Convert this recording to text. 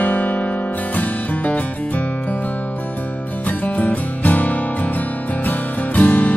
(no speech)